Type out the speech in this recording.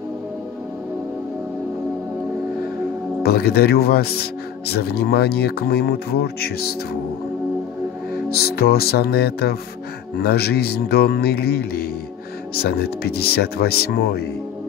Благодарю вас за внимание к моему творчеству. 100 сонетов на жизнь Донны Лилии, сонет 58.